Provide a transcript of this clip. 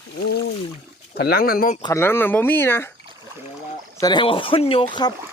โอ้ย ขันหลังนั่นบ่มีนะ แสดงว่าคนยกครับ